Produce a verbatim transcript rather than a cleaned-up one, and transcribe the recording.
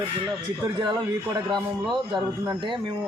చిత్తూరు జిల్లాలో వీకోట గ్రామంలో జరుగుతుందంటే మేము.